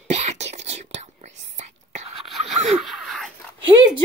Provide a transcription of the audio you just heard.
Back if you don't recycle. He's